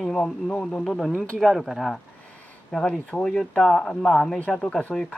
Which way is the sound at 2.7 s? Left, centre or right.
Centre.